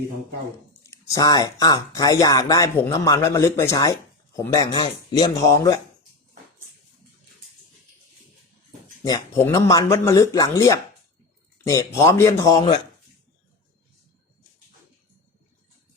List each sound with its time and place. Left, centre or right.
0.9 s speech: centre
9.0 s speech: centre